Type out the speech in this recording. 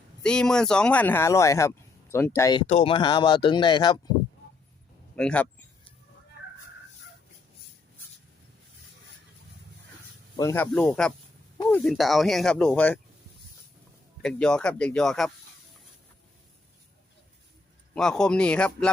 42,500 ครับ สนใจโทรมาหาบ่าวตึงได้ครับ เบิ่งครับ เบิ่งครับลูกครับ โอ้ย เป็นตาเอาแฮงครับลูกเพิ่น อยากหยอกครับ อยากหยอกครับ งัวโคมนี่ครับ รับ